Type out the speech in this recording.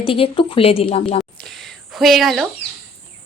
দিকে একটু খুলে দিলাম। হয়ে গেল।